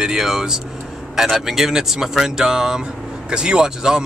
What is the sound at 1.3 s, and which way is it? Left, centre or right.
Speech, centre.